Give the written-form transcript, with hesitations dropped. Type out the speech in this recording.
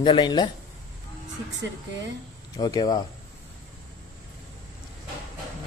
இந்த லைனில் 6 இருக்கு. ஓகேவா?